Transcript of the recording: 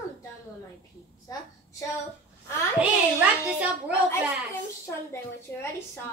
I'm done with my pizza. So I wrap this up real fast. Ice cream sundae, which you already saw.